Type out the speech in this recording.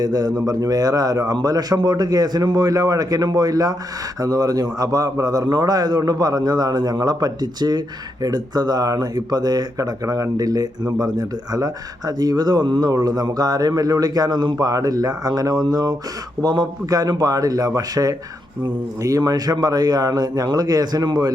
എന്നും പറഞ്ഞു. വേറെ ആരോ 50 ലക്ഷം പോയിട്ട് കേസിനും പോയില്ല, വഴക്കിനും പോയില്ല എന്ന് പറഞ്ഞു. അപ്പോൾ ബ്രദറിനോടായതുകൊണ്ട് പറഞ്ഞതാണ്, ഞങ്ങളെ പറ്റിച്ച് എടുത്തതാണ്, ഇപ്പം അതേ കിടക്കണ കണ്ടില്ലേ എന്നും പറഞ്ഞിട്ട്. അല്ല, ആ ജീവിതം ഒന്നേ ഉള്ളൂ, നമുക്ക് ആരെയും വെല്ലുവിളിക്കാനൊന്നും പാടില്ല, അങ്ങനെ ഒന്നും ഉപമിക്കാനും പാടില്ല. പക്ഷേ ഈ മനുഷ്യൻ പറയുകയാണ് ഞങ്ങൾ കേസിനും പോയില്ല.